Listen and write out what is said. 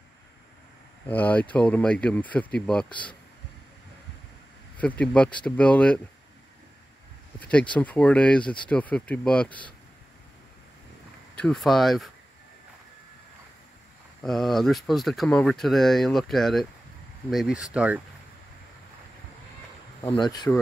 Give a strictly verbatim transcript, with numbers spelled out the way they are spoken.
Uh, I told him I'd give him fifty bucks. fifty bucks to build it. If it takes him four days, it's still fifty bucks. Two five. Uh, they're supposed to come over today and look at it. Maybe start. I'm not sure.